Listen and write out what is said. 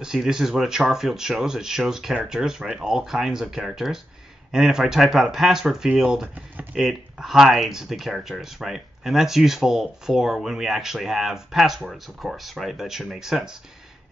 See, this is what a CharField shows. It shows characters, right? All kinds of characters. And then if I type out a password field, it hides the characters, right? And that's useful for when we actually have passwords, of course, right? That should make sense.